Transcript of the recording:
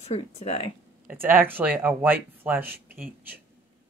Fruit today. It's actually a white flesh peach.